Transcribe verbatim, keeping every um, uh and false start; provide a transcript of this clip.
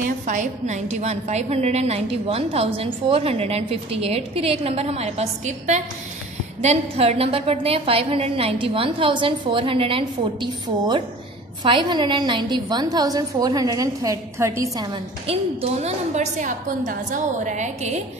हैं five ninety one five hundred and ninety one thousand four hundred and fifty eight। फिर एक number हमारे पास skip है। Then third number पढ़ते हैं five hundred ninety one thousand four hundred and forty four, five hundred and ninety one thousand four hundred and thirty seven। इन दोनों number से आपको अंदाज़ा हो रहा है कि।